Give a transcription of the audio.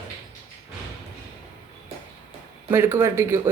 മെഴുക്ക് പുരട്ടിക്ക്.